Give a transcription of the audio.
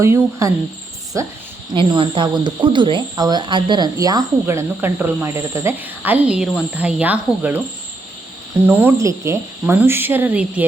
ಕೊಯುಹನ್ಸ್ ಎನ್ನುವಂತಹ ಒಂದು ಕುದುರೆ ಅದರ ಯಾಹುಗಳನ್ನು ಕಂಟ್ರೋಲ್ ಮಾಡಿರ್ತದೆ. ಅಲ್ಲಿ ಇರುವಂತಹ ಯಾಹುಗಳು ನೋಡಲಿಕ್ಕೆ ಮನುಷ್ಯರ ರೀತಿಯಲ್ಲಿ.